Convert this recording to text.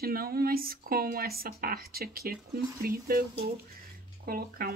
Não, mas como essa parte aqui é comprida, eu vou colocar.